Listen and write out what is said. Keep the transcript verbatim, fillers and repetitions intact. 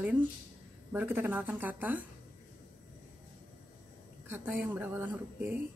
Baru kita kenalkan kata. Kata yang berawalan huruf B.